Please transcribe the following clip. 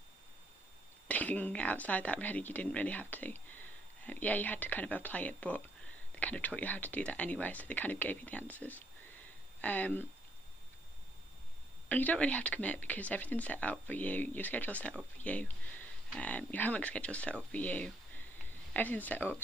Thinking outside that really, you didn't really have to. Yeah, you had to kind of apply it, but they kind of taught you how to do that anyway, so they kind of gave you the answers. And you don't really have to commit because everything's set out for you, your schedule's set up for you, your homework schedule's set up for you, everything's set up.